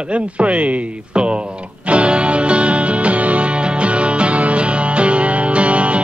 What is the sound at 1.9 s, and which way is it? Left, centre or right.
Music, right.